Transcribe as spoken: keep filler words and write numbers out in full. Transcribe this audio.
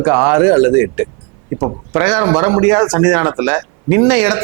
ஆறு அல்லது எட்டு. இப்போ பிரகாரம் வர முடியாத சன்னிதானத்துல நின்ன இடத்துல.